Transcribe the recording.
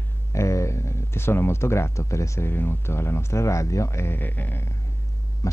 Ti sono molto grato per essere venuto alla nostra radio, ma.